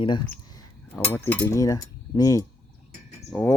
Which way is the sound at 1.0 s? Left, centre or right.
Centre.